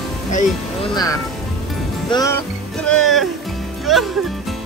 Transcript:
Ahí, 1, 2, 3, corre.